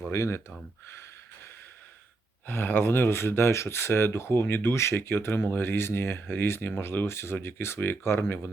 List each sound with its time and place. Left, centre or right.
0.1 s speech: left
2.5 s speech: left